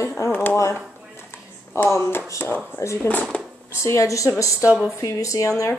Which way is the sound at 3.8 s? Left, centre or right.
Left.